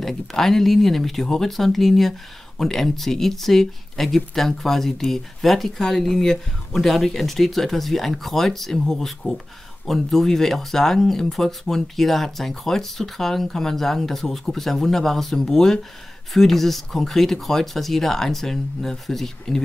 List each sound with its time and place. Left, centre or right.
0.0 s speech: centre